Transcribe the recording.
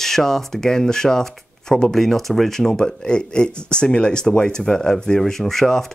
Shaft, again, the shaft probably not original, but it simulates the weight of the original shaft.